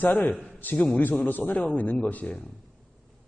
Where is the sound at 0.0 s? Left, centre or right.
Left.